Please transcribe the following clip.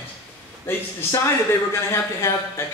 They decided they were going to have to have a